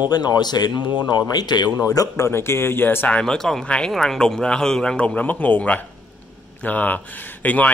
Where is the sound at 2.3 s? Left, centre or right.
Left.